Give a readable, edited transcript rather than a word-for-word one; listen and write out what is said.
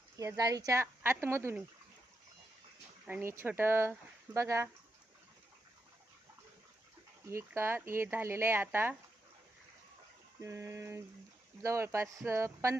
या जाळीच्या आतमधून आहे. आणि छोटं बघा, हे का हे झालेलं आहे आता. जवळपास 15.